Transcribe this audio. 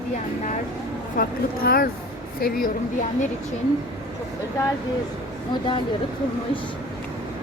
Diyenler, farklı tarz seviyorum diyenler için çok özel bir model yaratılmış.